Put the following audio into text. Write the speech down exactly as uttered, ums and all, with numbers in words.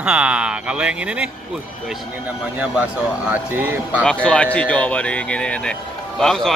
Nah, kalau yang ini nih, uh, guys. Ini namanya bakso aci pakai bakso aci, coba deh ini ini. Bakso.